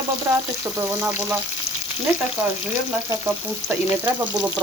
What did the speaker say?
Брати, щоб вона була не така жирна, ця капуста, і не треба було.